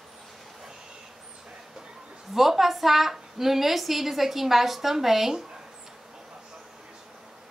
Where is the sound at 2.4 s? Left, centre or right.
Centre.